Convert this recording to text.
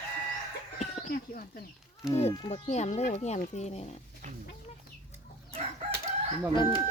แม่ขี้อ่อนตัวนี้ บักเหี่ยมเลยบักเหี่ยมทีนี่นะ มัน